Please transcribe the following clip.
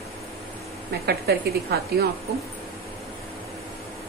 मैं कट करके दिखाती हूँ आपको।